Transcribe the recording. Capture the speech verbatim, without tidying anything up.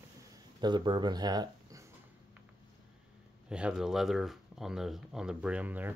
Another bourbon hat. They have the leather on the on the brim there.